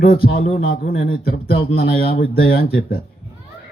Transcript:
చాలు నాకు, నేను తిరుపతి వెళ్తున్నానయ్యా వద్దయ్యా అని చెప్పారు.